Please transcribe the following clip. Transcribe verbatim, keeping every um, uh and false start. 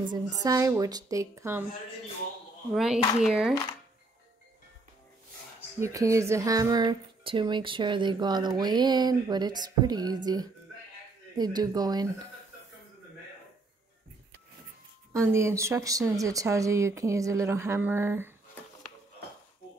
Inside, which they come right here. You can use a hammer to make sure they go all the way in, but it's pretty easy. They do go in. On the instructions, it tells you you can use a little hammer.